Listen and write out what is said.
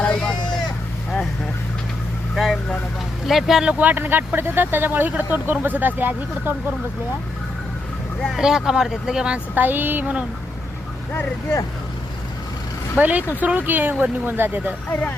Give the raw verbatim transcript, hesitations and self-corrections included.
Time झाला. लय fan लोक वाटण गाठ पडते तर त्याच्यामुळे इकडे तोंड करून बसत असते. आज इकडे तोंड करून बसले हा. तरी हाका मारतात लगे माणसं ताई म्हणून. बैल इथून सुरुळ की वर निघून जाते तर.